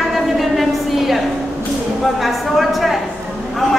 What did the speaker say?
Anahne MMCM, pwe ma sohte amwail.